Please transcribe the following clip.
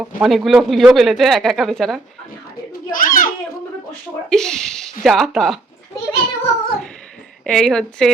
অনেকগুলো হুলিও ফেলেছে একা একা বেচারা। ইস যা তা। এই হচ্ছে।